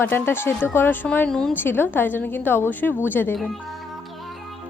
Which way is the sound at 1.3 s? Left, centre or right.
Centre.